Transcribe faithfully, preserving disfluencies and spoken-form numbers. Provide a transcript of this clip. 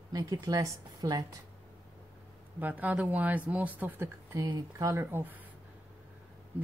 Make it less flat. But otherwise, most of the uh, color of